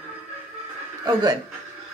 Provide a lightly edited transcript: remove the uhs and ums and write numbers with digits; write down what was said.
Oh, good.